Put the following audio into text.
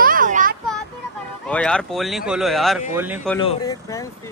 रात को आप भी ना करोगे। ओ यार पोल नहीं खोलो यार, पोल नहीं खोलो।